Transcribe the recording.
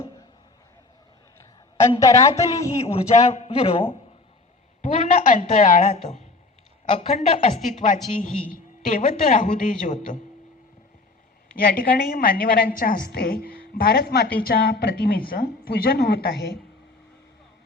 अंतरातली ही ऊर्जा विरो पूर्ण अंतराळात, अखंड अस्तित्वाची ही तेवत राहू दे ज्योत. या ठिकाणी मान्यवरांच्या हस्ते भारत मातेच्या प्रतिमेचं पूजन होत आहे.